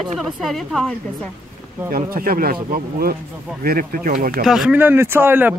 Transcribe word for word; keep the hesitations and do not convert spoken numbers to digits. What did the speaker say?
Məcidova Səriyə Tahir qızı. Yəni çəkə bilərsiniz. Bax, bunu veribdir geologiya. Təxminən neçə ailə?